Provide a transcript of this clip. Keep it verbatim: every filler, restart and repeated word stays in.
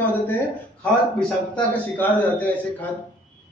हो जाते हैं, खाद्य विषाक्तता का शिकार हो जाते हैं ऐसे खाद्य।